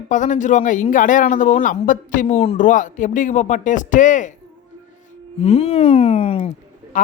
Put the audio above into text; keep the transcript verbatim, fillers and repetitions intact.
பதினஞ்சு ரூபாங்க. இங்கே அடையார் ஆனந்த பவனில் ஐம்பத்தி மூணு ரூபா. எப்படி இருக்கு பாப்பா டேஸ்ட்டு? ம்.